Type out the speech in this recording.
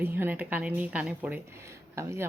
মানে একটা কানে নিয়ে কানে পড়ে। আমি যে।